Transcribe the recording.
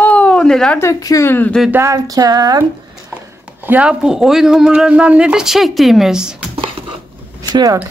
Neler döküldü derken. Ya bu oyun hamurlarından nedir çektiğimiz? Şuraya bak.